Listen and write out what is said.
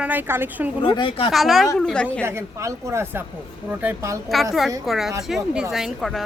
এই কালেকশনগুলো, কালারগুলো দেখেন, পাল করা আছে আপু, পুরোটাই পাল করা আছে, কাটওয়ার্ক করা আছে, ডিজাইন করা।